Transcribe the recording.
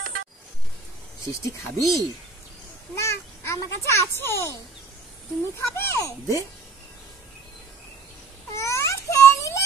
সৃষ্টি খাবি? না, আমার কাছে আছে, তুমি খাবে? দে। খেয়ে নিলে।